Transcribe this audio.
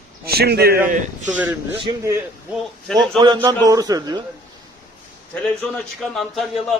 Şimdi Su vereyim diye. Şimdi bu O yönden doğru söylüyor. Televizyona çıkan Antalyalı.